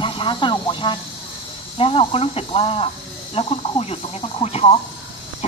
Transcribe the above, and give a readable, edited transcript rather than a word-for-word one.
ช้าๆ slow motion แล้วเราก็รู้สึกว่า แล้วคุณครูอยู่ตรงนี้คุณครูช็อก